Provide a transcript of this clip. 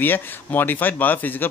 है, modified biophysical.